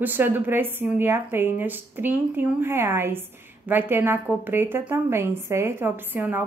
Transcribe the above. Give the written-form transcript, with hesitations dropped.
Custando o precinho de apenas R$ 31. Vai ter na cor preta também, certo? É opcional.